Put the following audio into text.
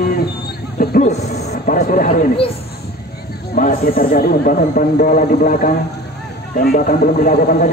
The Blues pada sore hari ini. Masih terjadi umpan-umpan bola di belakang, tembakan belum dilakukan saja.